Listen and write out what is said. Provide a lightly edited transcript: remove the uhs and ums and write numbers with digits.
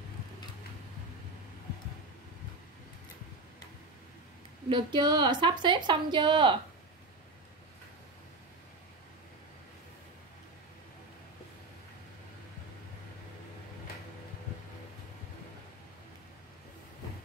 Được chưa? Sắp xếp xong chưa?